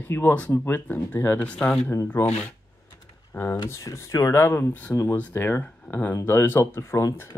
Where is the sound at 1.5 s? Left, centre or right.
Centre.